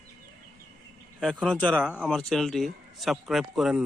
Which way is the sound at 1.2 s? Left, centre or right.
Centre.